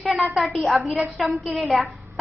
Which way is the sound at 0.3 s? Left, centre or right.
Centre.